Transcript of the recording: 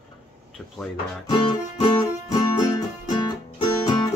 To play that.